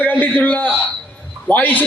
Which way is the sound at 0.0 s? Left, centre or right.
Left.